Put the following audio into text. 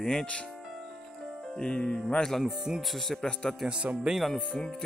E mais lá no fundo, se você prestar atenção bem lá no fundo, tem